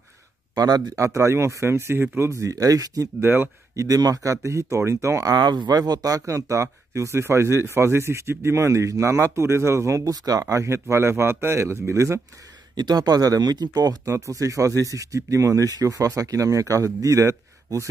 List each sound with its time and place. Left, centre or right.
0.6 s speech: right
2.5 s speech: right
3.2 s speech: right
3.7 s speech: right
5.2 s speech: right
10.0 s speech: right
12.9 s speech: right
14.1 s speech: right